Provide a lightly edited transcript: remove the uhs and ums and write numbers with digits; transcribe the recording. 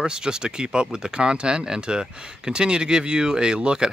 Just to keep up with the content and to continue to give you a look at